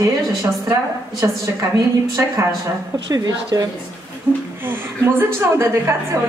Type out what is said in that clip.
Nadzieję, że siostra siostrze Kamili przekaże. Oczywiście. Muzyczną dedykacją.